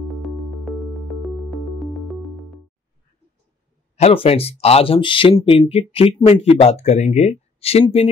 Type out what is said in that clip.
Hello friends, आज हम Shin pen की ट्रीटमेंट की बात करेंगे। Shin pen.